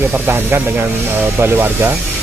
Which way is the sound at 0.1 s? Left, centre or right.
Right.